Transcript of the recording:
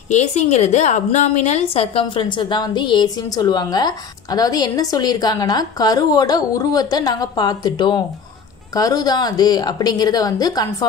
ஏசிங்கிறது abdominal சர்க்கம்ஃபரன்ஸை தான் வந்து ஏசின்னு சொல்லுவாங்க. அதாவது என்ன சொல்லியிருக்காங்கன்னா, கருவோட உருவத்தை நாங்கள் பார்த்துட்டோம், கரு தான் அது அப்படிங்கிறத வந்து கன்ஃபார்ம்.